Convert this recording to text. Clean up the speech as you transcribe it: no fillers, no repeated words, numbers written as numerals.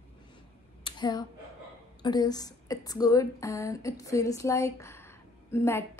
Here it is. It's good and it feels like metal.